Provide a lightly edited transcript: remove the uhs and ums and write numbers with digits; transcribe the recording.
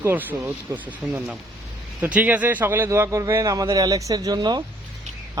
উৎকর্ষ, উৎকর্ষ, সুন্দর নাম। তো ঠিক আছে, সকলে দোয়া করবেন আমাদের অ্যালেক্সের জন্য।